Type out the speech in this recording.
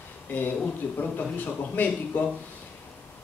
Productos de uso cosmético.